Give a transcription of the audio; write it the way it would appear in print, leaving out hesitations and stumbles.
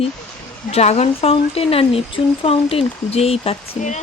Dragon fountain আর Neptune fountain খুঁজেই পাচ্ছি না।